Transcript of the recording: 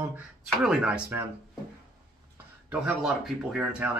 It's really nice, man. Don't have a lot of people here in town.